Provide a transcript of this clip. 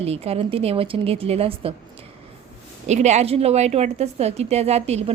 कारण तिने वचन घेतलेलं असतं. इकडे अर्जुनला वाईट वाटत असतं की त्या जातील, पण.